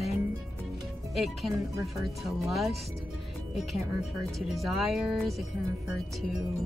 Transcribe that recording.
It can refer to lust, it can refer to desires, it can refer to